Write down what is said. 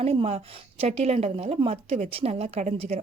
நான் சட்டியிலன்றதுனால மத்து வச்சு நல்லா கடைஞ்சிக்கிறேன்.